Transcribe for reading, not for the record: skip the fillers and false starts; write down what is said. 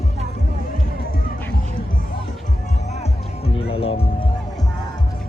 อันนี้เราลอง